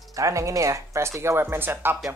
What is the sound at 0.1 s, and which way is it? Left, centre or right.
Speech, right.